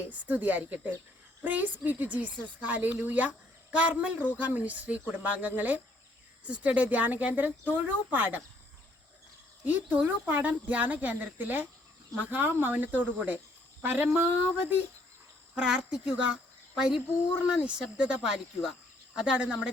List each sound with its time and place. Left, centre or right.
0.1 s a woman's voice: right
9.6 s a woman's voice: right
15.5 s speech: centre